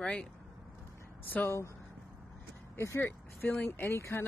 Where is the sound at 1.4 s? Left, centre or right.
Left.